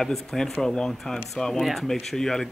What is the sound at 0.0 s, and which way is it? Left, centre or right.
Speech, centre.